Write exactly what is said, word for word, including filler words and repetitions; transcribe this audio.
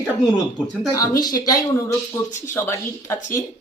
এটা আপনি অনুরোধ করছেন, তাই তো? আমি সেটাই অনুরোধ করছি সবারই কাছে।